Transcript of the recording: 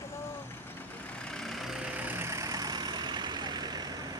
(no speech)